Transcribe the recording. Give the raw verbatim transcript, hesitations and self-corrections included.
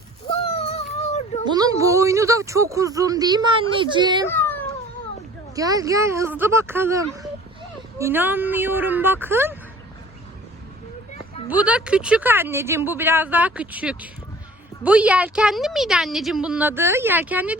Bunun boynu da çok uzun değil mi anneciğim? Gel gel hızlı bakalım. İnanmıyorum bakın. Bu da küçük anneciğim. Bu biraz daha küçük. Bu yelkenli miydi anneciğim bunun adı? Yelkenli.